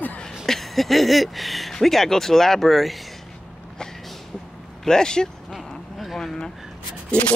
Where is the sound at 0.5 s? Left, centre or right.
Centre.